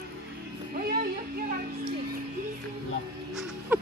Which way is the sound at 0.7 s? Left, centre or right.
Right.